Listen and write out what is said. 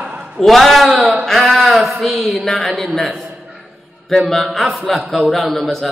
Wal afina anin nas. Pemaaflah ka urang nan basalah.